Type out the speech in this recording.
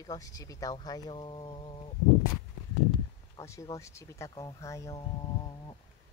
ゴシチビタおはよう。ゴシゴシチビタくんおはよう。